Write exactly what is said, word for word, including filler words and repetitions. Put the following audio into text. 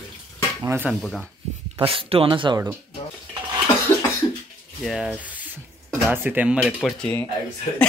ಒಣಸ ಅನ್ಪುಗ first ಒಣಸ ಅವಡು. S, ಜಾಸ್ತಿ ತೆಮ್ಮದ ಎಪ್ಪೊಡ್ಚಿ.